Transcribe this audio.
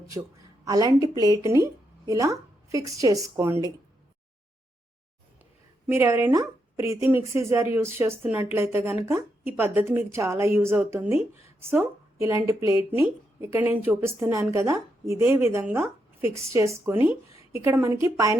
అలాంటి ప్లేట్ని ఇలా ఫిక్స్ చేసుకోండి. మీరు ఎవరైనా ప్రీతి mixie jar use చేస్తున్నట్లయితే కనుక ఈ పద్ధతి మీకు చాలా యూజ్ అవుతుంది. సో ఇలాంటి ప్లేట్ని ఇక్కడ నేను చూపిస్తున్నాను కదా, ఇదే విధంగా ఫిక్స్ చేసుకొని ఇక్కడ మనకి పైన